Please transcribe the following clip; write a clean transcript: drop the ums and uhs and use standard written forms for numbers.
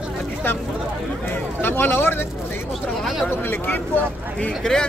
Aquí estamos, estamos a la orden, seguimos trabajando con el equipo y crean.